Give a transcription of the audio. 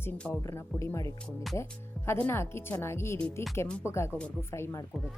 ಪೌಡ್ರನ್ನ ಪುಡಿ ಮಾಡಿಟ್ಕೊಂಡಿದ್ದೆ, ಅದನ್ನು ಹಾಕಿ ಚೆನ್ನಾಗಿ ಈ ರೀತಿ ಕೆಂಪಗಾಗೋವರೆಗೂ ಫ್ರೈ ಮಾಡ್ಕೋಬೇಕಾಗುತ್ತೆ.